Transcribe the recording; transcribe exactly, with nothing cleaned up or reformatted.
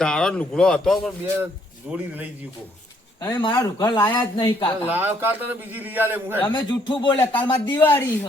તારો લુગડો હતો પણ બે જોડી લઈ ગયું કોક. તમે મારા રૂઘા લાયા જ નહીં કાકા. લાવ કાલ તને બીજી લઈ આલે હું હેડ. તમે જૂઠું બોલે, કાલ મારી દિવાળી.